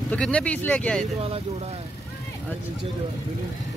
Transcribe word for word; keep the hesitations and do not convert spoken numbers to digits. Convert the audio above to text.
तो कितने पीस लेके आए थे? वाला जोड़ा है। अच्छा। नीचे जो है ब्लू।